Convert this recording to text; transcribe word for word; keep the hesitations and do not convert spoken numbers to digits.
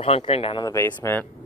We're hunkering down in the basement.